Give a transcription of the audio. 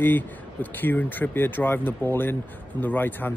With Kieran Trippier driving the ball in from the right-hand